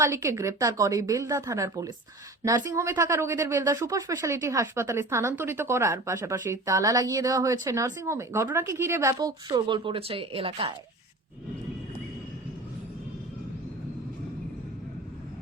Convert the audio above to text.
মালিককে গ্রেপ্তার করে বেলদা থানার পুলিশ। নার্সিংহোমে থাকা রোগীদের বেলদা সুপার স্পেশালিটি হাসপাতালে স্থানান্তরিত করার পাশাপাশি তালা লাগিয়ে দেওয়া হয়েছে নার্সিংহোমে। ঘটনাকে ঘিরে ব্যাপক শোরগোল পড়েছে এলাকায়।